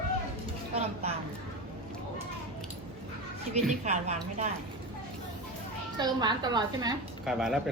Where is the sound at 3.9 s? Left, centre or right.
Centre.